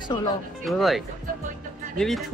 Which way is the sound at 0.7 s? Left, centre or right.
Centre.